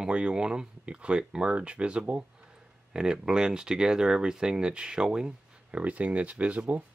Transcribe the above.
Where you want them, you click Merge Visible, and it blends together everything that's showing, everything that's visible.